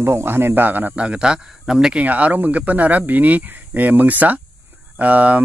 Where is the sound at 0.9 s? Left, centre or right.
Right.